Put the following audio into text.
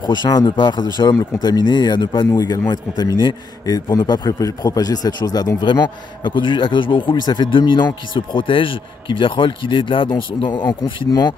Prochain, à ne pas, shalom, le contaminer et à ne pas nous également être contaminés et pour ne pas propager cette chose-là. Donc vraiment, Akadosh Baruch Hu, lui, ça fait 2000 ans qu'il se protège, qu'il viachol, qu'il est là en confinement.